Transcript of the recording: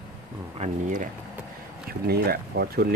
อันนี้แหละ ชุดนี้แหละเพราะชุด